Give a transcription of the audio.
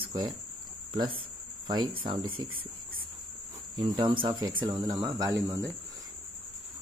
Square plus 576x. In terms of எக்ஸில் வந்து நம்ம வேல்யூம் வந்து.